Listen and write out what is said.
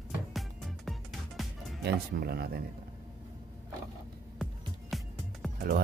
Yan, simulan natin dito. Halo.